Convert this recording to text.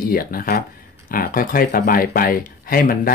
อียดนะครับ ค่อยๆตะไบไปให้มันได้